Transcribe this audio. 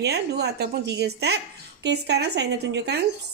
Ya, dua ataupun tiga step. Okey, sekarang saya nak tunjukkan.